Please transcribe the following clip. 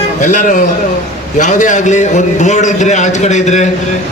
ಎಲ್ಲರೂ ಯಾವುದೇ ಆಗಲಿ ಒಂದು ಬೋರ್ಡ್ ಇದ್ರೆ, ಆಚೆ ಕಡೆ ಇದ್ರೆ.